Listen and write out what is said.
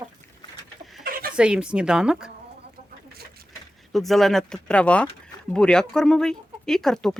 Це їм сніданок. Тут зелена трава, буряк кормовий і картопля.